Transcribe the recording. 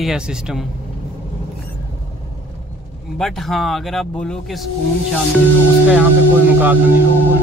है system. But हाँ, अगर आप बोलो कि सुकून शांति, तो उसका यहाँ पे कोई मुकाबला नहीं। लोग बोलते।